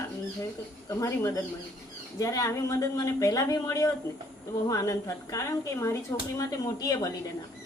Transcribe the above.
થયું કે તમારી મદદ મળી. જ્યારે આવી મદદ મને પહેલાં બી મળી હોત ને તો બહુ આનંદ થાત, કારણ કે મારી છોકરી માટે મોટીએ બલિદાન આપ્યું.